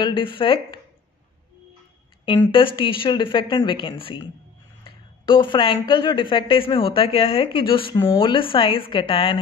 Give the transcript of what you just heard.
Defect, interstitial defect and vacancy. तो Frankel जो defect है इसमें होता क्या है कि जो small size cation.